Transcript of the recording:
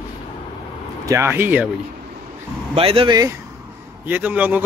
क्या ही है भाई। By the way ये तुम लोगों को।